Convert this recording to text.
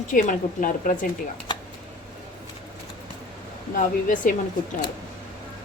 ఏమనుకుంటున్నారు ప్రజెంట్గా? నా వ్యూవర్స్ ఏమనుకుంటున్నారు?